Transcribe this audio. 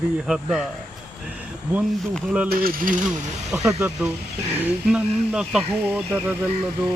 ಅನ್ನ, ಒಂದು ಹೊಳಲೆ ನೀರು, ಅದನ್ನು ನನ್ನ ಸಹೋದರರೆಲ್ಲರೂ.